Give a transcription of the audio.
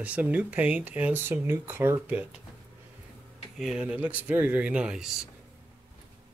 Some new paint and some new carpet. And it looks very, very nice.